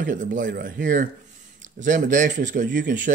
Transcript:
Look at the blade right here. It's ambidextrous because you can